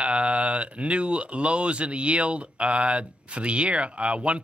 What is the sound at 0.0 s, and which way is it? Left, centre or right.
Speech, right.